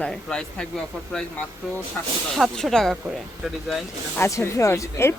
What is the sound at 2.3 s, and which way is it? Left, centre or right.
Speech, centre.